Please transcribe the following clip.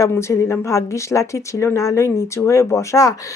মুছে নিলাম। ভাগ্যিস লাঠি ছিল, নাহলে ওই নিচু হয়ে বসা।